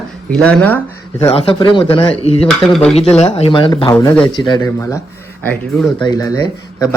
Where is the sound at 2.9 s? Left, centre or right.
Left.